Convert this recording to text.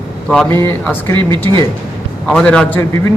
তো আমি আজকের এই মিটিংয়ে আমাদের রাজ্যের বিভিন্ন